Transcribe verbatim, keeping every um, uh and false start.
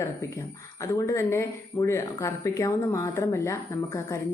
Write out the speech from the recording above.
കറുപ്പിക്കാം. അതുകൊണ്ട് തന്നെ മുടി കറുപ്പിക്കാമെന്ന് മാത്രമല്ല, നമുക്ക് ആ കരിഞ്ഞ.